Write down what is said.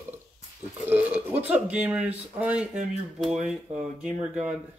What's up, gamers? I am your boy, Gamer God.